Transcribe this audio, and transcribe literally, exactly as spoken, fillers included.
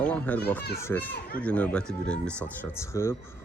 Salam, hər vaxtınız xeyir. Bu gün növbəti bir evimiz satışa çıxıb.